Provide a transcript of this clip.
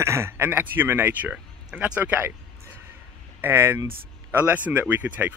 And that's human nature, and that's okay. And a lesson that we could take